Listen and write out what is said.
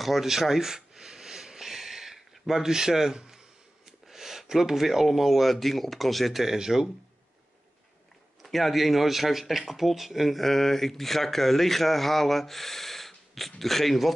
Harde schijf. Waar ik dus voorlopig weer allemaal dingen op kan zetten en zo. Ja, die ene harde schijf is echt kapot. En die ga ik leeg halen. Degene wat